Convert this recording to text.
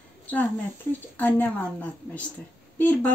Rahmetli annem anlatmıştı. Bir